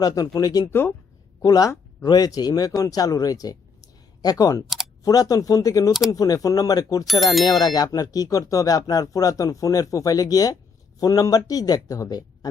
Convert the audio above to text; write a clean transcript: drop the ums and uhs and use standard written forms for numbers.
পুরাতন ফোনে কিন্তু খোলা রয়েছে, ইমো অ্যাকাউন্ট চালু রয়েছে। এখন পুরাতন ফোন থেকে নতুন ফোনে ফোন নাম্বারে কোড ছাড়া নেওয়ার আগে আপনার কি করতে হবে, আপনার পুরাতন ফোনের প্রোফাইলে গিয়ে ফোন নাম্বারটি দেখতে হবে।